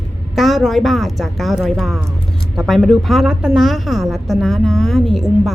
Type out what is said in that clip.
900 บาทจาก 900 บาท ต่อไปมาดูพระรัตนะค่ะ รัตนะนะนี่อุ้มบา